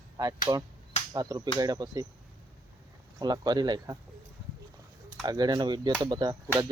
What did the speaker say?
આજ પણ ભાત રોપી કાઢ્યા પછી ઓલા કરી નાખ્યા. આગળનો વિડીયો તો બધા પૂરા.